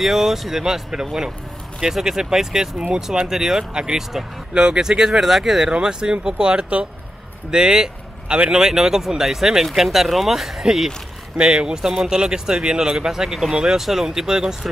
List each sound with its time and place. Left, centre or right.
0.0 s speech: centre